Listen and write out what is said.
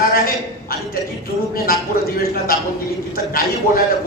आहे आणि त्याची चुणूक मी नागपूर अधिवेशनात दाखवून दिली. तिथं काही बोलायला.